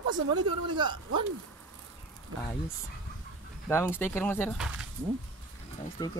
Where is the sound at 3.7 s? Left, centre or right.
Centre.